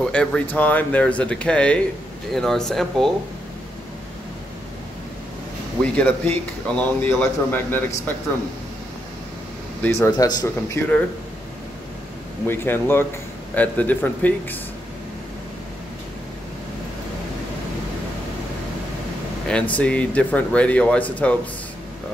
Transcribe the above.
Every time there's a decay in our sample, we get a peak along the electromagnetic spectrum. These are attached to a computer. We can look at the different peaks and see different radioisotopes.